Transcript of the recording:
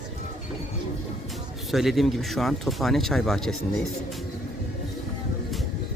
Söylediğim gibi şu an Tophane Çay Bahçesi'ndeyiz.